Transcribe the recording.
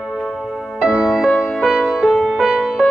(no speech)